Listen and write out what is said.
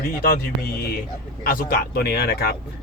ดิจิตอลทีวีอาสุกะตัวนี้นะครับ